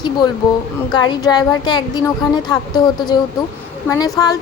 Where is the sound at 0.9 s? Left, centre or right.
Centre.